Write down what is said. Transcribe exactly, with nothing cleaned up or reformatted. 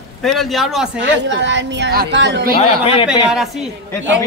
Pero el diablo hace esto. Ahí va a dar mi palo. Tú no le vas a pegar así.